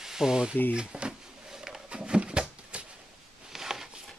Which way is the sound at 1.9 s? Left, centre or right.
Right.